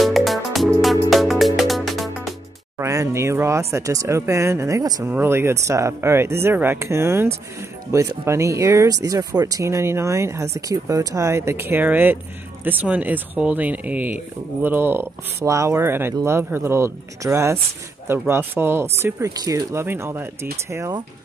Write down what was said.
Brand new Ross that just opened, and they got some really good stuff. All right, these are raccoons with bunny ears. These are $14.99. It has the cute bow tie, the carrot. This one is holding a little flower, and I love her little dress, the ruffle, super cute. Loving all that detail.